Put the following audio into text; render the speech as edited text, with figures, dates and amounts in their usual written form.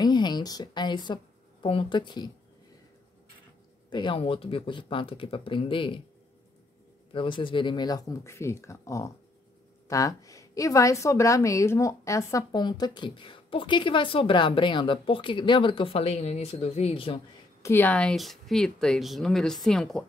Bem rente a essa ponta aqui. Vou pegar um outro bico de pato aqui pra prender, pra vocês verem melhor como que fica, ó, tá? E vai sobrar mesmo essa ponta aqui. Por que que vai sobrar, Brenda? Porque lembra que eu falei no início do vídeo que as fitas número 5,